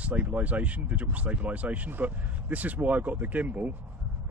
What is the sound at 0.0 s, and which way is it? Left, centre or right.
Speech, right.